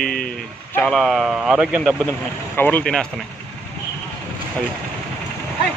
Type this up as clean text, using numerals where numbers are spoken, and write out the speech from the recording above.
చాలా ఆరోగ్యం దెబ్బతింటున్నాయి, కవర్లు తినేస్తున్నాయి. అది.